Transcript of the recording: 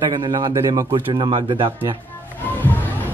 Ganun lang kadali mag-culture ng Magda Daphnia.